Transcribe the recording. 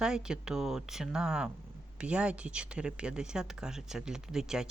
Сайті, то ціна 5 і 4,50, кажеться, для дитячих.